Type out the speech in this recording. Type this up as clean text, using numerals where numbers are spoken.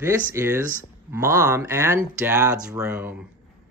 This is Mom and Dad's room.